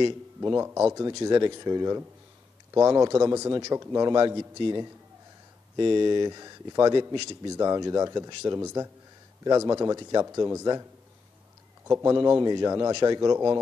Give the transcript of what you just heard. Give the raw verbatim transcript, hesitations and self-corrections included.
Bunu altını çizerek söylüyorum. Puan ortalamasının çok normal gittiğini e, ifade etmiştik biz daha önce de arkadaşlarımızla. Biraz matematik yaptığımızda kopmanın olmayacağını, aşağı yukarı on.